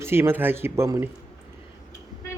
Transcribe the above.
FC มาถ่ายคลิปบ่มื้อนี้